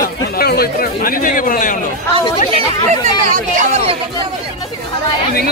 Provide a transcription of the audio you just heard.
അനുജയ്ക്ക് പ്രണയമുണ്ടോ? നിങ്ങൾ.